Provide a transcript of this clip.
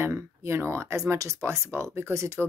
you know, as much as possible, because it will